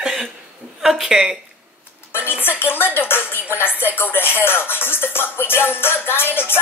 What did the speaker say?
Okay. But he took it literally when I said go to hell. Used to fuck with Young Thug, I ain't a